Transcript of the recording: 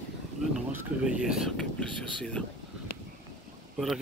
Bueno, más que belleza, qué preciosidad. Por aquí.